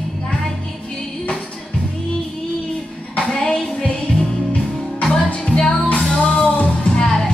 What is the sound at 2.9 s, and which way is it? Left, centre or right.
Clapping, left.